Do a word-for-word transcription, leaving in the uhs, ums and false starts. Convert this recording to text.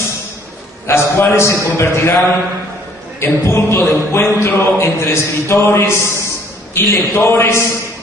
Las cuales se convertirán en punto de encuentro entre escritores y lectores.